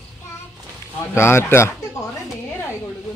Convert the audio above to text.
Tata. കൊറേ നേരായി കൊടുക്കുന്നു.